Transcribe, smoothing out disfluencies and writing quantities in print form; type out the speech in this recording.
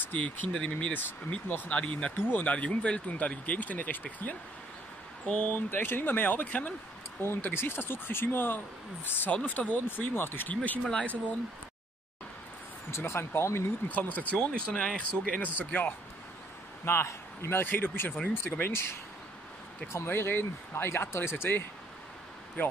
Die Kinder, die mit mir das mitmachen, auch die Natur und auch die Umwelt und auch die Gegenstände respektieren. Und er ist dann immer mehr runtergekommen und der Gesichtsausdruck ist immer sanfter geworden von ihm und auch die Stimme ist immer leiser geworden. Und so nach ein paar Minuten Konversation ist dann eigentlich so geendet, dass er sagt, ja, na, ich merke, du bist ein vernünftiger Mensch, der kann man eh reden, nein, ich glaub dir das jetzt eh. Ja.